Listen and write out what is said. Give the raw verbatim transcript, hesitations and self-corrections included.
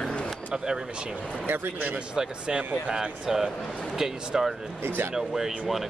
Of every machine. Pretty Every machine. much like a sample pack to get you started, Exactly. To know where you want to